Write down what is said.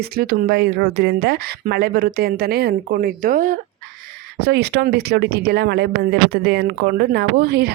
ಬಿಸಿಲು ತುಂಬ ಇರೋದ್ರಿಂದ ಮಳೆ ಬರುತ್ತೆ ಅಂತಲೇ ಅಂದ್ಕೊಂಡಿದ್ದು. ಸೊ ಇಷ್ಟೊಂದು ಬಿಸಿಲು ಹೊಡಿತಿದೆಯಲ್ಲ, ಮಳೆ ಬಂದೇ ಬರ್ತದೆ ಅಂದ್ಕೊಂಡು ನಾವು.